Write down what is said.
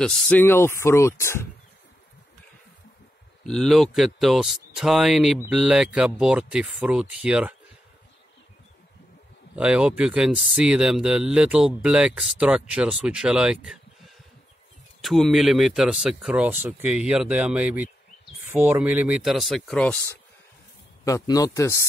A single fruit. Look at those tiny black abortive fruit here. I hope you can see them, the little black structures which are like 2 millimeters across. Okay, here they are maybe 4 millimeters across, but not a